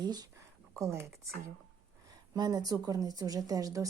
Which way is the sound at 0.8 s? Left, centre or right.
Right.